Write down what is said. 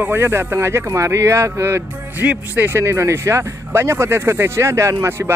Pokoknya datang aja kemari ya ke Jeep Station Indonesia. Banyak cottage-cottage-nya dan masih